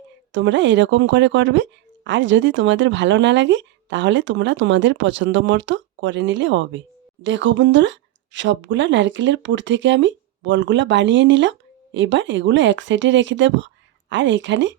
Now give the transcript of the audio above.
তোমরা এরকম করে করবে, আর যদি তোমাদের ভালো না লাগে তাহলে তোমরা তোমাদের পছন্দ মতো করে নিলে হবে। দেখো বন্ধুরা, সবগুলা নারকেলের পুর থেকে আমি বলগুলো বানিয়ে নিলাম। এবার এগুলো এক সাইডে রেখে দেব। আর এখানে